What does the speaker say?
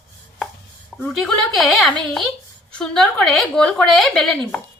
রুটিগুলোকে আমি সুন্দর করে গোল করে বেলে নিব।